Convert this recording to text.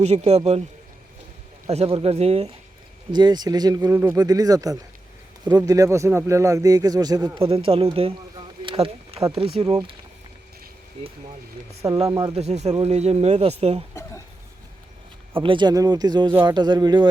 बघू शकतो आपण, अशा प्रकारचे जे सिलेक्शन करून रोपं दिली जातात. रोप दिल्यापासून आपल्याला अगदी एकच वर्षात उत्पादन चालू होते. खात्रीशी रोप, सल्ला, मार्गदर्शन, सर्व नियोजन मिळत असतं. आपल्या चॅनलवरती जवळजवळ 8000 व्हिडिओ.